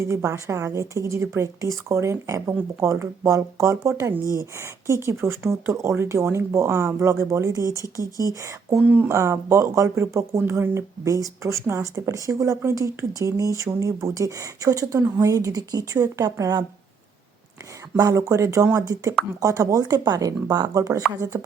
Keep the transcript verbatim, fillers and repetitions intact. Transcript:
যদি বাসা আগে থেকে যদি প্র্যাকটিস করেন এবং গল্পটা নিয়ে কী কী প্রশ্ন উত্তর অলরেডি অনেক ব্লগে বলে দিয়েছি, কী কী কোন গল্পের উপর কোন ধরনের বেস প্রশ্ন আসতে পারে, সেগুলো আপনারা যদি একটু জেনে শুনে বুঝে সচেতন হয়ে যদি কিছু একটা আপনারা ভালো করে জমা দিতে, কথা বলতে পারেন বা গল্পটা সাজাতে।